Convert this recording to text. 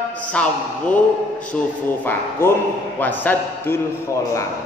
Sawwu sufufakum wasaddul khalal.